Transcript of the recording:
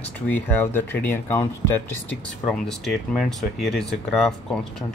Next we have the trading account statistics from the statement. So here is a graph constantly.